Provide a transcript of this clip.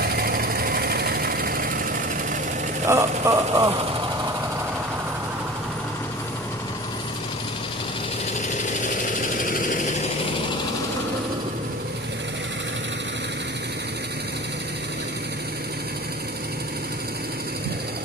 Oh, oh, oh.